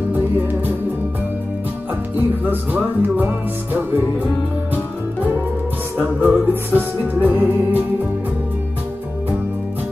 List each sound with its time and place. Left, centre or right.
2.1 s music: right
5.9 s music: right